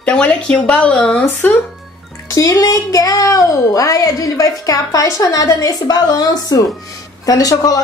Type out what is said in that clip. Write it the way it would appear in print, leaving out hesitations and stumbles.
Então olha aqui o balanço. Que legal! Ai, a Julie vai ficar apaixonada nesse balanço. Então deixa eu colocar.